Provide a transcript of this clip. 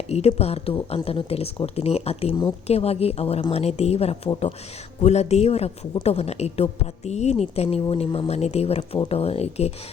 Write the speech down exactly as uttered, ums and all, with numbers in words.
ಇಡಬಾರ್ದು ಅಂತಲೂ ತಿಳಿಸ್ಕೊಡ್ತೀನಿ. ಅತಿ ಮುಖ್ಯವಾಗಿ ಅವರ ಮನೆ ದೇವರ ಫೋಟೋ, ಕುಲದೇವರ ಫೋಟೋವನ್ನು ಇಟ್ಟು ಪ್ರತಿನಿತ್ಯ ನೀವು ನಿಮ್ಮ ಮನೆ ದೇವರ ಫೋಟೋಗೆ.